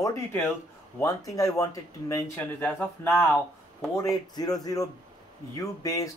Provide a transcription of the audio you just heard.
More details, one thing I wanted to mention is as of now, 4800U based